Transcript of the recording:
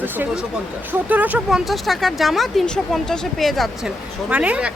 1750 টাকার জামা 350-এ পেয়ে যাচ্ছেন, মানে।